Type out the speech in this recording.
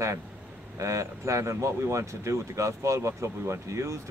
A plan on what we want to do with the golf ball, what club we want to use,